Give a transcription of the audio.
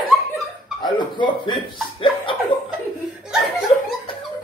I look up him.